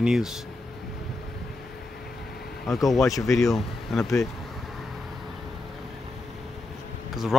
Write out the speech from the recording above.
News. I'll go watch a video in a bit. Because the